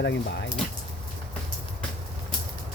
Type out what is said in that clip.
Lang yung bahay, no?